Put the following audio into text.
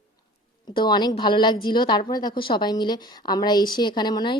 তো অনেক ভালো লাগছিল। তারপরে দেখো সবাই মিলে আমরা এসে এখানে মনে হয়।